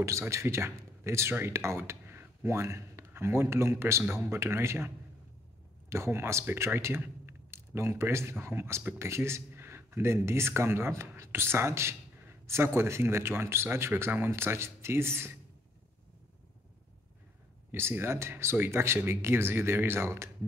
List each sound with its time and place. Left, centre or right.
0.0 s speech: right
17.6 s speech: right